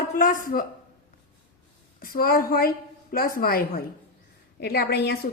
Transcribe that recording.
Plus સ્વર હોય plus Y હોય, એટલે આપણે અહીંયા.